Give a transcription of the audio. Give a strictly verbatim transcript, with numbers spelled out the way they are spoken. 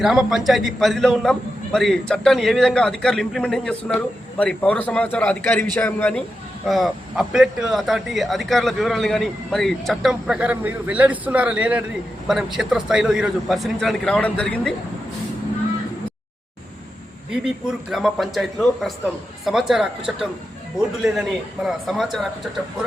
గ్రామ పంచాయతీ పరిధిలో ఉన్నాం. మరి చట్టాన్ని ఏ విధంగా అధికారులు ఇంప్లిమెంటేషన్ చేస్తున్నారు, మరి పౌర సమాచార అధికారి విషయం కానీ, అప్లెట్ అథారిటీ అధికారుల వివరాలను కానీ మరి చట్టం ప్రకారం మీరు వెల్లడిస్తున్నారా లేనది మనం క్షేత్రస్థాయిలో ఈరోజు పరిశీలించడానికి రావడం జరిగింది. బీబీపూర్ గ్రామ పంచాయతీలో ప్రస్తుతం సమాచార హక్కు చట్టం బోర్డు లేదని మన సమాచార హక్కు చట్టం పోరాట.